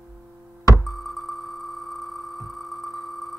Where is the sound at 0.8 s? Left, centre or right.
Centre.